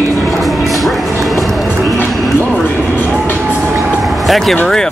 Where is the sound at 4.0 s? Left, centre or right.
Centre.